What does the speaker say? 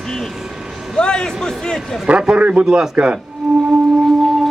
Флаги спустите! Прапори, будь ласка.